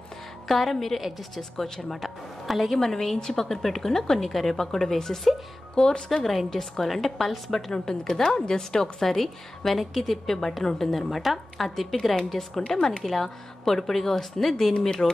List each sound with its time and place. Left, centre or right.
0.5 s a woman's voice: centre
2.7 s a woman's voice: centre
5.8 s a woman's voice: left
6.5 s a woman's voice: centre
7.7 s a woman's voice: left
9.0 s a woman's voice: centre
11.0 s a woman's voice: centre; by 15.0 s left